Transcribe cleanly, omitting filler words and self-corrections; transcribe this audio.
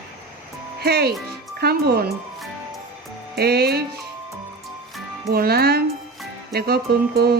H ข้างบน H บนล่าง แล้วก็กลมๆ